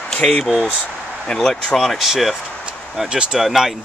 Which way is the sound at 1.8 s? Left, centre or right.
Centre.